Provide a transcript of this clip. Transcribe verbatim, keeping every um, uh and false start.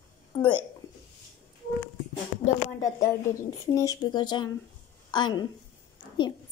But the one that I didn't finish because I'm, I'm here.